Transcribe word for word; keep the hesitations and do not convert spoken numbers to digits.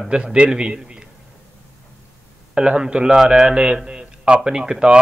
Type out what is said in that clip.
मुहद्दिस देहलवी रहमतुल्लाह अलैह ने अपनी किताब।